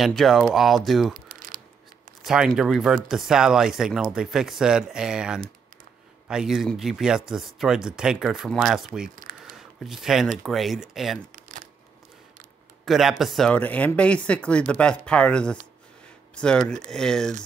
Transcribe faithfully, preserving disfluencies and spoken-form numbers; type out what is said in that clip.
And Joe all do trying to revert the satellite signal. They fix it, and by using G P S destroyed the tanker from last week, which is kind of great and good episode. And basically the best part of this episode is